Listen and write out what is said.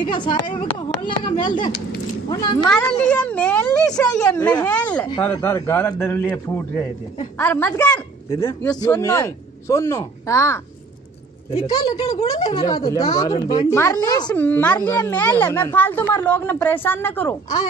साहेब को होना का मेल दे। मारे लिए महल ही चाहिए, महल। थारे थारे गारा दर लिए फूट रहे थे। अरे मत कर। दे दे। यो सोनो है। सोनो। हाँ। इका लकड़ गुड़ ले मारा तो दाबर बंडी। मार लिए महल, मैं फालतू मार लोग ने परेशान न करूं। आ।